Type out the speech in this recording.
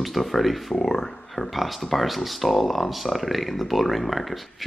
Stuff ready for her pasta parcel stall on Saturday in the Bullring Market. If